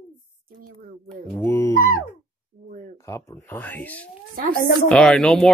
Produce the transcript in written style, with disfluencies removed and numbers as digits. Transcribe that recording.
Give me a woo woo. Woo. Woo. Copper, nice. All right, no more.